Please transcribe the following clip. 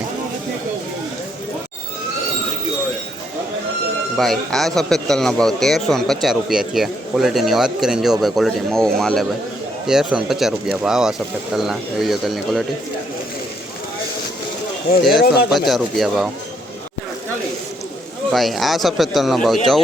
ભાઈ, આ સફેદ તલનો ભાવ 1350 રૂપિયા થયા. ક્વોલિટીની વાત કરીને જો ભાઈ, ક્વોલિટી મોવો માલે ભાઈ. 1350 રૂપિયા ભાવ આ સફેદ તલના. જોઈ લો તલની ક્વોલિટી, 1350 રૂપિયા ભાવ. ભાઈ, આ સફેદ તલનો ભાવ.